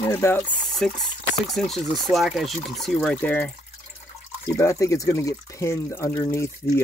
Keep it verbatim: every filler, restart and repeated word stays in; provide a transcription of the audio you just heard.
About six, six inches of slack, as you can see right there. See, but I think it's gonna get pinned underneath the